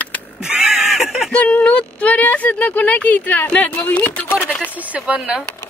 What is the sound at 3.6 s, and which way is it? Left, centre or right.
Speech, left.